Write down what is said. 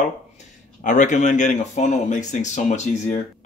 I recommend getting a funnel. It makes things so much easier.